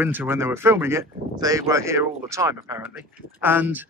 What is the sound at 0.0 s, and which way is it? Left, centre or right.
Speech, centre.